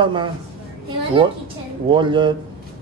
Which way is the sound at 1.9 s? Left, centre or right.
Centre.